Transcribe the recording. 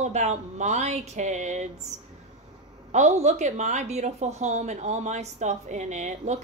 About my kids. Oh, look at my beautiful home and all my stuff in it. Look